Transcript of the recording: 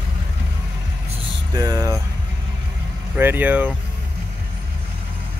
This is the radio.